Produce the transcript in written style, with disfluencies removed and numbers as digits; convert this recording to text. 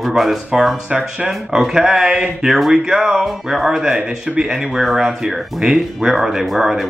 Over by this farm section. Okay, here we go. Where are they? They should be anywhere around here. Wait, where are they? Where are they?